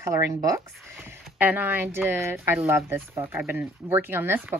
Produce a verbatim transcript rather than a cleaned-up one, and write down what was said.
Coloring books. And I did, I love this book. I've been working on this book.